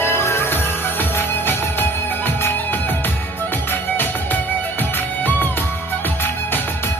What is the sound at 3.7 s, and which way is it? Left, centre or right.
Music, left.